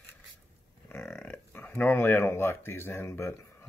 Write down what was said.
Alright, normally I don't lock these in, but